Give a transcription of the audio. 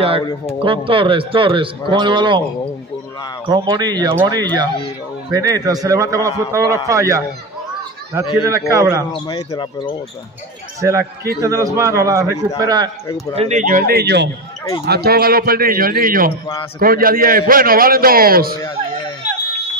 Con Torres, Torres con el balón. Con Bonilla, Bonilla. Penetra, se levanta con la flotadora, falla. La tiene la cabra. No mete la pelota. Se la quitan de las manos, la recupera el niño, el niño. A todo galope el niño, el niño. Con Yadier. Bueno, valen dos.